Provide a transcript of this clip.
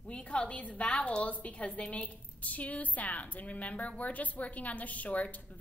We call these vowels because they make two sounds. And remember, we're just working on the short